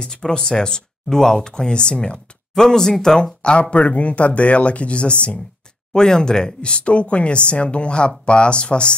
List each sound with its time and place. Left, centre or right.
0.0 s speech: centre
3.7 s speech: left